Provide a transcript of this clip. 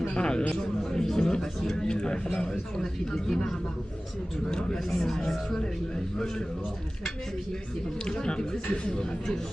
Ah.